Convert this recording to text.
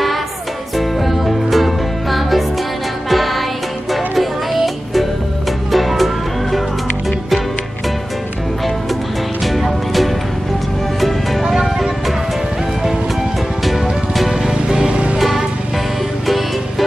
Is broke. Mama's gonna buy you a billy goat. I will buy a billy goat.